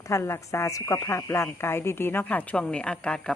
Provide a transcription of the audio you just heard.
ท่านรักษาสุขภาพร่างกายดีๆเนาะค่ะ ช่วงนี้อากาศก็